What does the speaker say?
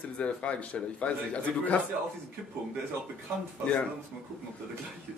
Dieselbe Frage gestellt hat. Ich weiß nicht. Also du kannst ja auch diesen Kipppunkt, der ist ja auch bekannt fast, ne? Muss man gucken, ob der der gleiche ist.